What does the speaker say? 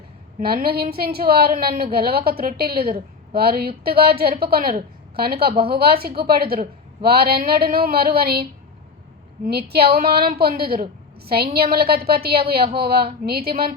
నన్ను హింసించువారు నన్ను గెలవక త్రొట్టిల్లుదురు. వారు యుక్తిగా జరుపుకొనరు కనుక బహుగా సిగ్గుపడుదురు. వారెన్నడూను మరువని నిత్య అవమానం పొందుదురు. సైన్యములకధిపతియగు యెహోవా నీతిమంతుడు.